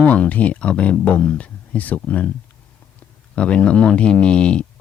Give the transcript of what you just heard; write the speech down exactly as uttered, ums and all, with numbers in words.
ม่วงที่เอาไปบ่มให้สุกนั้น ก็เป็นมะม่วงที่มี